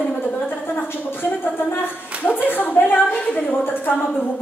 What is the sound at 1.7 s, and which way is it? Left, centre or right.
A woman's voice, left.